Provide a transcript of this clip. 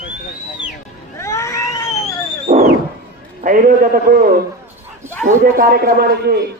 ఐదో జతకు పూజ కార్యక్రమానికి.